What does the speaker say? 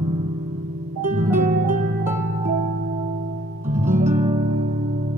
(no speech)